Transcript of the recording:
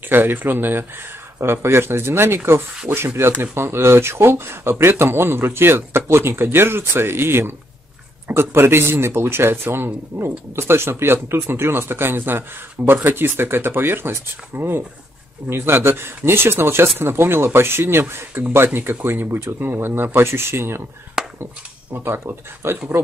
Рифленая поверхность динамиков, очень приятный чехол, при этом он в руке так плотненько держится и как прорезиненный получается, он, ну, достаточно приятный. Тут внутри у нас такая, не знаю, бархатистая какая-то поверхность, ну, не знаю, да, мне, честно, вот сейчас это напомнило по ощущениям, как батник какой-нибудь, вот, ну, по ощущениям, вот так вот. Давайте попробуем.